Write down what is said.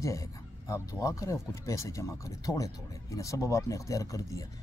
जाएगा। आप दुआ करें और कुछ पैसे जमा करें थोड़े थोड़े, इन्हें सबब आपने अख्तियार कर दिया।